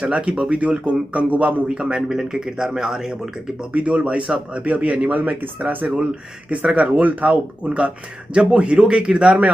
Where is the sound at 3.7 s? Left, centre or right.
Right.